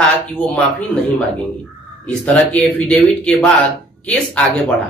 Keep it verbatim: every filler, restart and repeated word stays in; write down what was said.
कि वो माफी नहीं मांगेंगी। इस तरह के एफिडेविट के बाद केस आगे बढ़ा।